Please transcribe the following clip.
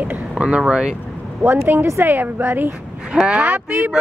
On the right. One thing to say, everybody. Happy